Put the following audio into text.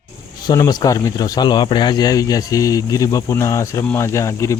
સો નમસ્કાર મિત્રો, ચાલો આપણે આજે આવી ગયા છીએ ગિરિબાપુના આશ્રમમાં, જ્યાં ગિરી.